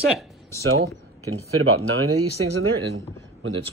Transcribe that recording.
Set. So can fit about 9 of these things in there, and when it's